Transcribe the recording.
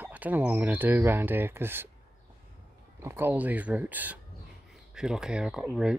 I don't know what I'm going to do round here because I've got all these roots. If you look here, I've got root.